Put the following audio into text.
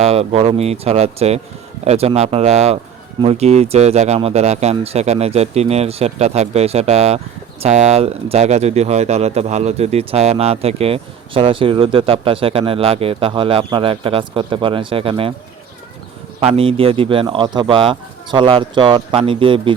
গরমই ছড়াচ্ছে। এজন্য আপনারা মুরগি যে জায়গার মধ্যে রাখেন সেখানে যে টিনের শেডটা থাকবে সেটা ছায়া জায়গা যদি হয় তাহলে তো ভালো, যদি ছায়া না থেকে সরাসরি রোদের তাপটা সেখানে লাগে তাহলে আপনারা একটা কাজ করতে পারেন, সেখানে পানি দিয়ে দিবেন অথবা ছোলার চট পানি দিয়ে।